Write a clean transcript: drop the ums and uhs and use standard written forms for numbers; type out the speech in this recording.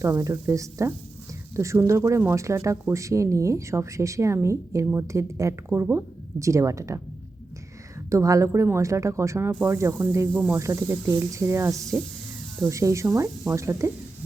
টমেটোর পেস্টটা। তো সুন্দর করে মশলাটা কষিয়ে নিয়ে সব শেষে আমি এর মধ্যে অ্যাড করব জিরে বাটাটা। তো ভালো করে মশলাটা কষানোর পর যখন দেখব মশলা থেকে তেল ছেড়ে আসছে, তো সেই সময় মশলাতে